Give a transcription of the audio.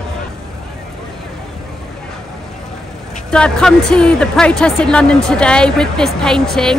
So I've come to the protest in London today with this painting.